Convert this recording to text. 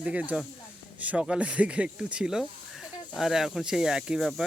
দিকে সকালের দিকে একটু ছিল, আর এখন সেই একই ব্যাপার।